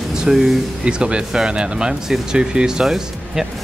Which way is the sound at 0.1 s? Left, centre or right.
Centre.